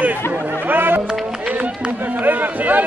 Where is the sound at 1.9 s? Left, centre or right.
Right.